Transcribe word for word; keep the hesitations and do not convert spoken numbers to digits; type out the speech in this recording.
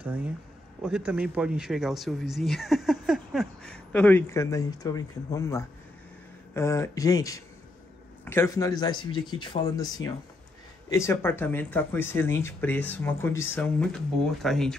Montanha. Você também pode enxergar o seu vizinho. Tô brincando, né, gente? Tô brincando. Vamos lá. Uh, gente, quero finalizar esse vídeo aqui te falando assim, ó. Esse apartamento tá com excelente preço, uma condição muito boa, tá, gente?